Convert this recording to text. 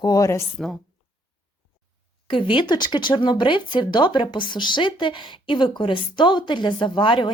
Корисно. Квіточки чорнобривців добре посушити і використовувати для заварювання.